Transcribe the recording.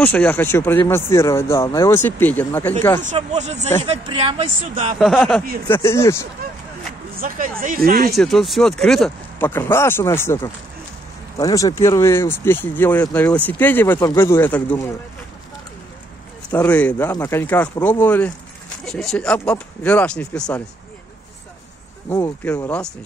Я хочу продемонстрировать, да, на велосипеде, на коньках. Танюша может заехать прямо сюда. Видишь? Видите, тут все открыто, покрашено все как. Танюша первые успехи делает на велосипеде в этом году, я так думаю. Вторые, да, на коньках пробовали. Чуть-чуть, оп, оп, вираж не вписались. Ну, первый раз.